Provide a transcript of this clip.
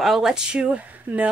I'll let you know.